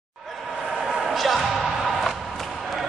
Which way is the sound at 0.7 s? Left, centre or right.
Centre.